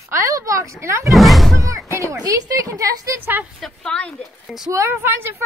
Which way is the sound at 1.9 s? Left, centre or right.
Right.